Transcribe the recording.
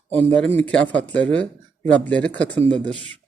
Onların mükafatları Rableri katındadır.